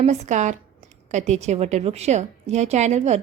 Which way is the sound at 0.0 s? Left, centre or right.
Right.